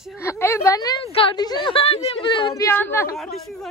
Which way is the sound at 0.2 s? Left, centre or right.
Centre.